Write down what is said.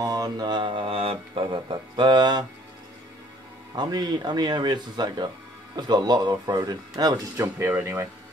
How many areas has that got? That's got a lot of off-roading. I'll just jump here anyway.